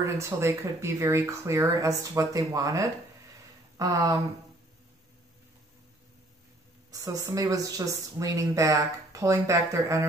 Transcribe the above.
Until they could be very clear as to what they wanted. So somebody was just leaning back, pulling back their energy.